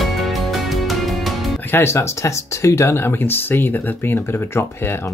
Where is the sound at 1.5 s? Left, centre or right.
Left.